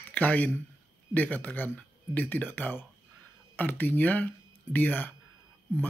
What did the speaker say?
Kain, dia katakan dia tidak tahu. Artinya dia